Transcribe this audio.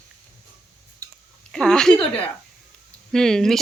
খা। মিষ্টি তো এটা। হুম।